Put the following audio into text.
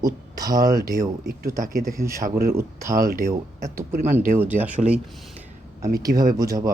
উত্থাল ঢেউ, একটু তাকিয়ে দেখেন সাগরের উত্থাল ঢেউ, এত পরিমাণ ঢেউ যে আসলেই আমি কিভাবে বোঝাবো।